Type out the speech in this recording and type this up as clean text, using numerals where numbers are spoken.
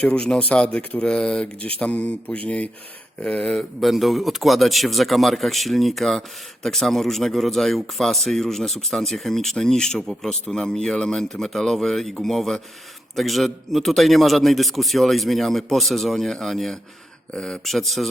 Różne osady, które gdzieś tam później będą odkładać się w zakamarkach silnika. Tak samo różnego rodzaju kwasy i różne substancje chemiczne niszczą po prostu nam i elementy metalowe, i gumowe. Także no tutaj nie ma żadnej dyskusji, olej zmieniamy po sezonie, a nie przed sezonem.